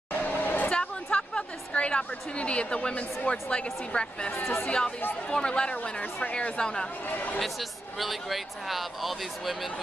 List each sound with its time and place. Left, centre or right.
0.1 s a sound: left
0.7 s a woman's voice: left
4.4 s speech: left
4.6 s speech: centre
7.1 s speech: left
8.0 s speech: centre